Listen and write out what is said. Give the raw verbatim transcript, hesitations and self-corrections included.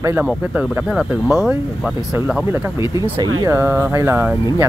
Đây là một cái từ mà cảm thấy là từ mới và thực sự là không biết là các vị tiến sĩ uh, hay là những nhà.